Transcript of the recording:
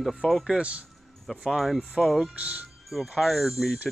Into focus the fine folks who have hired me to.